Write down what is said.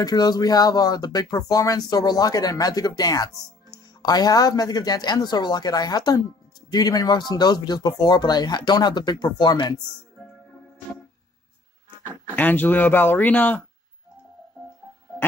Those we have are the Big Performance, Sober Locket, and Magic of Dance. I have Magic of Dance and the Sober Locket. I have done Beauty Mini Marks in those videos before, but I don't have the Big Performance. Angelina Ballerina.